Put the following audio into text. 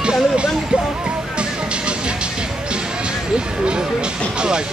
I like.